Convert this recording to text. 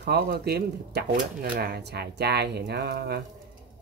Khó có kiếm được chậu lắm, nên là xài chai thì nó.